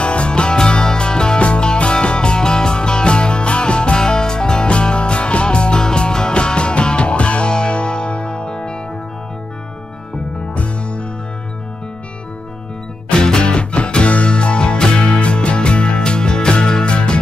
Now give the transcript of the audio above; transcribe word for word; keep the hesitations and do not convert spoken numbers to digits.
(no speech)